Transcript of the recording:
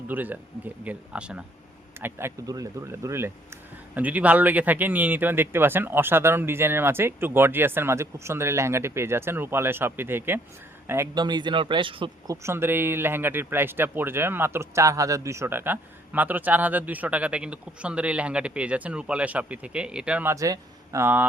দূরে যা, আসে না, একটু দূরে দূরে দূরে। যদি ভালো লেগে থাকে নিয়ে নিতে পারেন। দেখতে পাচ্ছেন অসাধারণ ডিজাইনের মাঝে একটু গর্জিয়াসের মাঝে খুব সুন্দর এই লেহেঙ্গাটি পেয়ে যাচ্ছেন রূপালয় শপটি থেকে। একদম রিজনেবল প্রাইস। খুব খুব সুন্দর এই লেহেঙ্গাটির প্রাইসটা পড়ে যাবে মাত্র 4200 টাকা। মাত্র 4200 টাকাতে কিন্তু খুব সুন্দর এই লেহেঙ্গাটি পেয়ে যাচ্ছেন রূপালয় শপটি থেকে। এটার মাঝে।